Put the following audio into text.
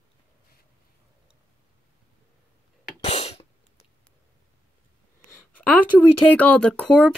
After we take all the core